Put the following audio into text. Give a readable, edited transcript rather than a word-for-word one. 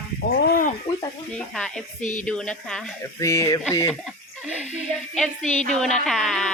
โอ้อุ้ยแต่ นี่ค่ะ FC ดูนะคะ FC FC FC ดูนะคะ